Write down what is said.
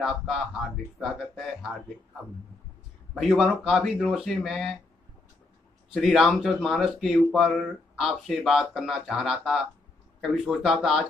आपका हार्दिक स्वागत है, हार्दिक अभिनंदन। भाइयों बहनों, काफ़ी दिनों से मैं श्री रामचरितमानस के ऊपर आपसे बात करना चाह रहा था। कभी सोचता था आज।